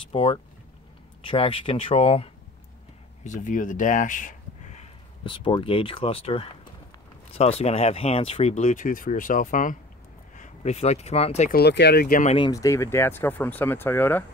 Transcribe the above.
Sport, traction control. Here's a view of the dash, the sport gauge cluster. It's also going to have hands-free Bluetooth for your cell phone. But if you'd like to come out and take a look at it, again, my name is David Datsko from Summit Toyota.